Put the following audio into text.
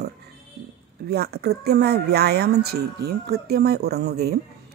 കൃത്യമായി വ്യായാമം ചെയ്യുകയും കൃത്യമായി ഉറങ്ങുകയും.